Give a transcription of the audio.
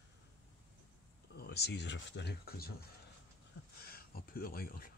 Oh, it's easier if I do because I'll put the light on.